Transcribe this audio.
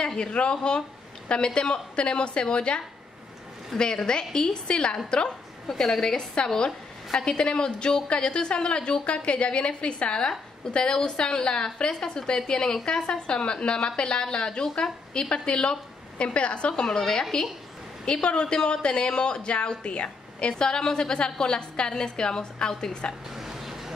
Ají rojo. También tenemos cebolla verde y cilantro, porque le agregue sabor. Aquí tenemos yuca. Yo estoy usando la yuca que ya viene frisada. Ustedes usan la fresca si ustedes tienen en casa. Nada más pelar la yuca y partirlo en pedazos, como lo ve aquí. Y por último tenemos yautía. Esto ahora vamos a empezar con las carnes que vamos a utilizar.